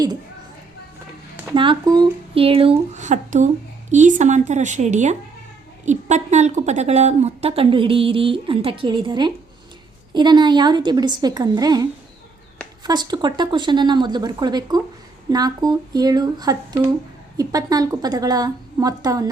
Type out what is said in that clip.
ಇದೆ. 4, 7, 10 ಈ ಸಮಾಂತರ ಶ್ರೇಣಿಯ 24 ಪದಗಳ ಮೊತ್ತ ಕಂಡುಹಿಡಿಯಿರಿ ಅಂತ ಕೇಳಿದ್ದಾರೆ. ಇದನ್ನು ಯಾವ ರೀತಿ ಬಿಡಿಸ್ಬೇಕಂದ್ರೆ, ಫಸ್ಟ್ ಕೊಟ್ಟ ಕ್ವಶನನ್ನು ಮೊದಲು ಬರ್ಕೊಳ್ಬೇಕು. 4, 7, 10, 24 ಪದಗಳ ಮೊತ್ತವನ್ನು.